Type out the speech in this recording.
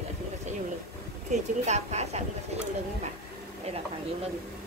Là chúng ta sẽ vô lưng. Khi chúng ta khóa xong chúng ta sẽ vô lưng các bạn. Đây là phần vô lưng.